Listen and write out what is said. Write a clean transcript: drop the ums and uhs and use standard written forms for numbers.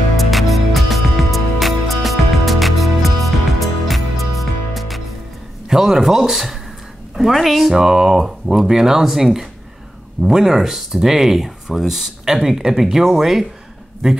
Hello there, folks. Morning. So we'll be announcing winners today for this epic, epic giveaway.